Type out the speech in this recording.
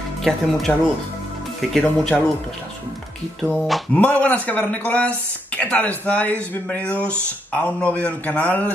Que hace mucha luz, que quiero mucha luz, pues la subo un poquito. Muy buenas, cavernícolas, ¿qué tal estáis? Bienvenidos a un nuevo vídeo del canal.